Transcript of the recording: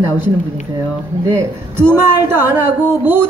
나오시는 분이세요. 근데 두 말도 안 하고 모든.